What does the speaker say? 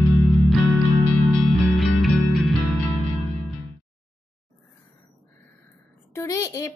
Today,